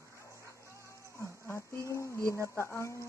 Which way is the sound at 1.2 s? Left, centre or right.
Left.